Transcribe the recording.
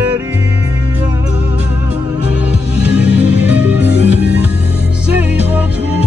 ზე იყო თუ.